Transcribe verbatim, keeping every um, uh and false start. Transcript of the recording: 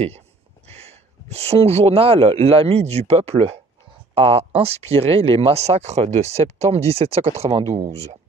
Son journal L'Ami du Peuple a inspiré les massacres de septembre dix-sept cent quatre-vingt-douze.